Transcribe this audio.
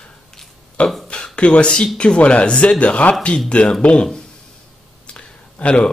Hop, que voici, que voilà. Z rapide. Bon. Alors.